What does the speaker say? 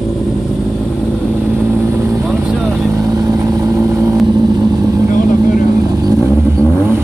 Varmköra lite. Nu hålla för ögonen.